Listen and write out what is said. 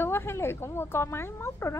Á, Hailey cũng coi máy móc rồi đó.